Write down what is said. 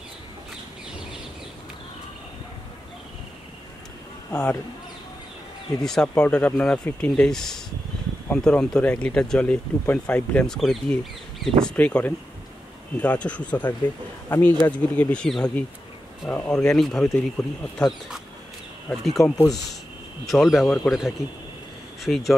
আর যদি সাফ পাউডার আপনারা 15 ডেজ অন্তর অন্তর 1 লিটার জলে 2.5 গ্রামস করে দিয়ে যদি স্প্রে করেন, গাছও সুস্থ থাকবে। আমি এই গাছগুলিকে বেশিরভাগই অর্গ্যানিকভাবে তৈরি করি, অর্থাৎ ডিকম্পোজ জল ব্যবহার করে থাকি। সেই জল।